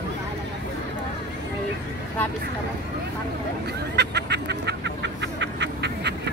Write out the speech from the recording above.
May rabies ka mo.